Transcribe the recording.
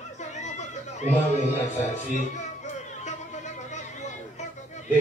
Uma ngingathathi.